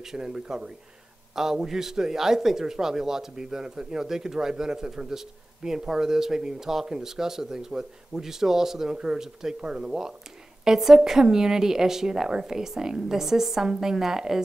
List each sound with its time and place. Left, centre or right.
0.0 s speech: centre